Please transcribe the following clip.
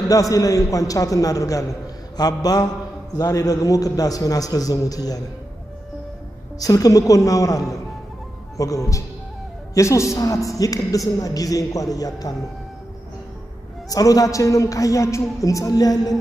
ቅዳሴ ላይ እንኳን chat እናደርጋለን። አባ ዛሬ ደግሞ ቅዳሴውን አስረዘሙት እያለን ስልክም እኮ እናወራለን ወገኖች። የ3 ሰዓት የቅድስና ጊዜ እንኳን እያጣን ነው። ጸሎታችንንም ካያችሁ እንጸልያለን።